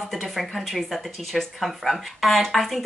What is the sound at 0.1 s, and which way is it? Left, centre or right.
Speech, centre.